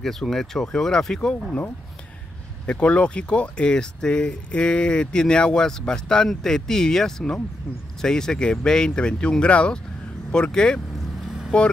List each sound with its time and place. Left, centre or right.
0.0 s speech: centre
2.6 s speech: left